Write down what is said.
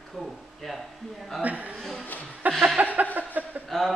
Cool, yeah. Yeah.